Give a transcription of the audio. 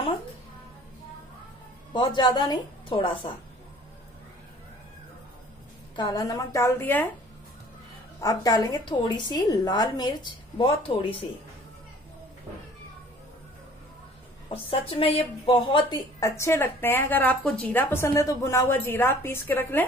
नमक बहुत ज्यादा नहीं, थोड़ा सा काला नमक डाल दिया है। अब डालेंगे थोड़ी सी लाल मिर्च, बहुत थोड़ी सी। और सच में ये बहुत ही अच्छे लगते हैं। अगर आपको जीरा पसंद है तो भुना हुआ जीरा आप पीस के रख लें।